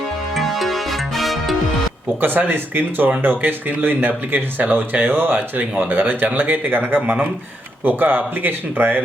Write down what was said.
ఒక్కసారి ఈ స్క్రీన్ చూడండి, ఒకే స్క్రీన్లో ఇన్ని అప్లికేషన్స్ ఎలా వచ్చాయో ఆశ్చర్యంగా ఉంది కదా. జనరల్గా అయితే కనుక మనం ఒక అప్లికేషన్ ట్రయల్.